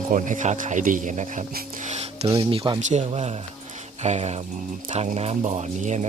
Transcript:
คลให้ค้าขายดีนะครับ โดยมีความเชื่อว่า ทางน้ำบ่อนี้นะ